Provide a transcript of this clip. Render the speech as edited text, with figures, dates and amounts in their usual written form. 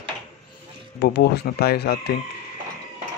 Bubuhos na tayo sa ating